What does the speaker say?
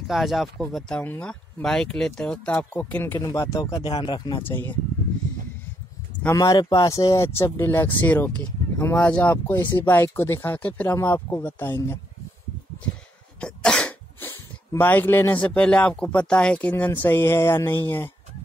आज आपको बताऊंगा बाइक लेते वक्त आपको किन किन बातों का ध्यान रखना चाहिए। हमारे पास है HF deluxe hero की। हम आज आपको इसी बाइक को दिखा के फिर हम आपको बताएंगे। बाइक लेने से पहले आपको पता है कि इंजन सही है या नहीं है।